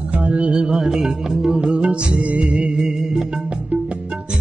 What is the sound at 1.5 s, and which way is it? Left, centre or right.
Music, right.